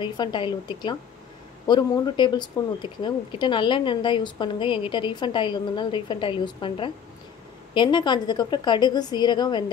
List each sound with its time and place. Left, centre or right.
0.0 s speech: centre